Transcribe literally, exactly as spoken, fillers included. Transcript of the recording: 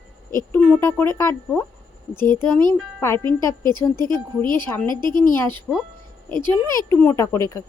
একটু মোটা করে কাটবো, যেহেতু আমি পাইপিংটা পেছন থেকে ঘুরিয়ে সামনের দিকে নিয়ে আসবো, এর জন্য একটু মোটা করে।